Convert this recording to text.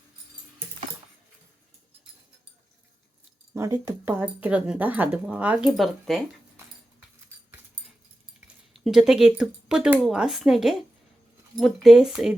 ನೋಡಿ, ತುಪ್ಪ ಹಾಕಿರೋದ್ರಿಂದ ಹದವಾಗಿ ಬರುತ್ತೆ. ಜೊತೆಗೆ ತುಪ್ಪದ ವಾಸನೆಗೆ ಮುದ್ದೆ.